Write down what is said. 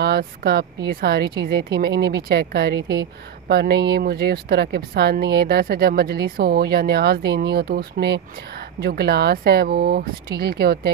Cup, ये सारी चीज़ें थी, मैं इन्हें भी चेक कर रही थी, पर नहीं, ये मुझे उस तरह के पसंद नहीं है। दरअसल जब मजलिस हो या न्याज देनी हो तो उसमें जो गिलास है वो स्टील के होते हैं।